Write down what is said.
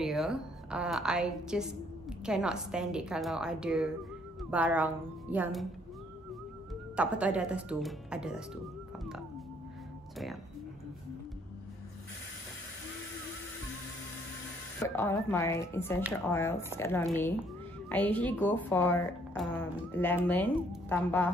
I just cannot stand it kalau ada barang yang tak patut ada atas tu, ada atas tu. Faham tak? So yeah. Put all of my essential oils kat dalam ni. I usually go for lemon tambah.